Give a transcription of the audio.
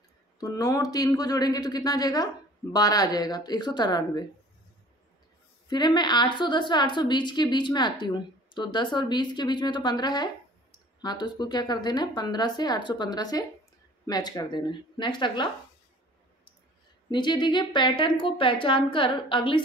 तो 9 और 3 को जोड़ेंगे तो कितना आ जाएगा, 12 आ जाएगा, तो 193। फिर मैं 810 और 820 के बीच में आती हूँ, तो 10 और 20 के बीच में तो 15 है, हाँ, तो इसको क्या कर देना है, 15 से 815 से मैच कर देना है। नेक्स्ट अगला, नीचे दिए गए पैटर्न को पहचान कर अगली।